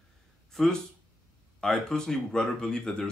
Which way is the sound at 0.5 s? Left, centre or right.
Centre.